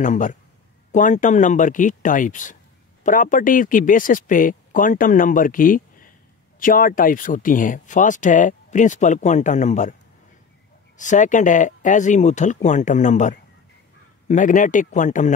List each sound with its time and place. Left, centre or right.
0.0 s speech: left
11.0 s speech: left